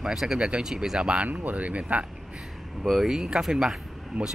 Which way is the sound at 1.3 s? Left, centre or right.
Right.